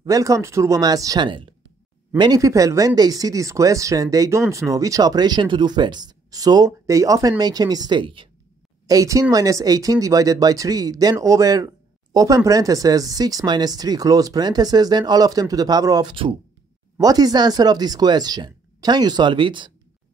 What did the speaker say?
Welcome to TurboMath channel. Many people, when they see this question, they don't know which operation to do first, so they often make a mistake. 18 minus 18 divided by 3, then over open parentheses 6 minus 3 close parentheses, then all of them to the power of 2. What is the answer of this question? Can you solve it?